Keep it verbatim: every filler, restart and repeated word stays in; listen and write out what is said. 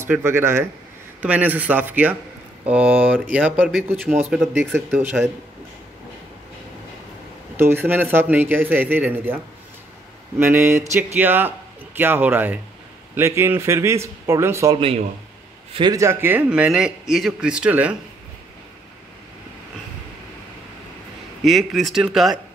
MOSFET वगैरह है, तो मैंने इसे साफ़ किया। और यहाँ पर भी कुछ मॉसफेट आप देख सकते हो शायद, तो इसे मैंने साफ़ नहीं किया, इसे ऐसे ही रहने दिया। मैंने चेक किया क्या हो रहा है, लेकिन फिर भी इस प्रॉब्लम सॉल्व नहीं हुआ। फिर जाके मैंने ये जो क्रिस्टल है, ये क्रिस्टल का।